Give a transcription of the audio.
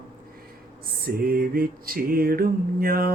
സേവിച്ചിടും ഞാൻ.